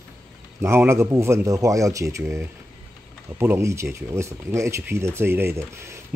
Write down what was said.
然后那个部分的话要解决，不容易解决，为什么？因为 HP 的这一类的。